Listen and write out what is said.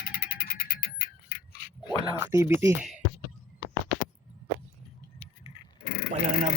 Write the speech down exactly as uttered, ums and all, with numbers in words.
Walang activity. Walang na.